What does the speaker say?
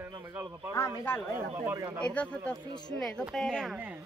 Ένα μεγάλο θα πάρω. Α, μεγάλο, έλα. Θα πάρω για να Εδώ θα το αφήσουμε, εδώ πέρα. Ναι.